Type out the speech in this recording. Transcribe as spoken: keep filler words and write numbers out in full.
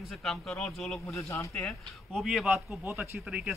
से काम कर रहा हूँ और जो लोग मुझे जानते हैं वो भी ये बात को बहुत अच्छी तरीके।